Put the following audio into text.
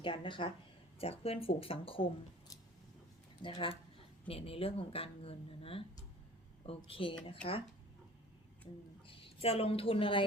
กันนะคะ จากเพื่อนฝูงสังคม นะคะเนี่ยในเรื่องของการเงินนะ โอเคนะคะ จะลงทุนอะไร